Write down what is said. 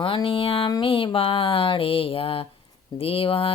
मनी आम्ही बाळिया दिवा.